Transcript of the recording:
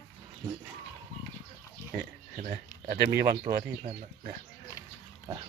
นี่เห็นไหมอาจจะมีบางตัวที่นั่นนะเนี่ย